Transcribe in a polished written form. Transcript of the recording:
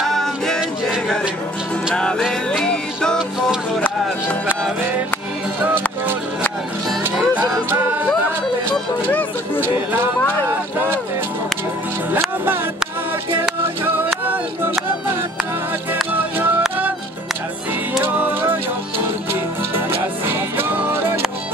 También llegaré, clavelito colorado, clavelito colorado, de la mata te escogí, de la mata te escogí. La mata quedó llorando, la mata quedó llorando, y así lloro yo por ti, y así lloro yo.